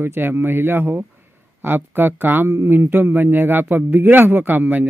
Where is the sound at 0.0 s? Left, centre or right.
Right.